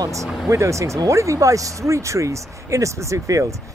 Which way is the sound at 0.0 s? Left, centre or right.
Right.